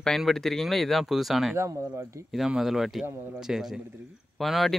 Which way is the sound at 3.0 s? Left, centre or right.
Right.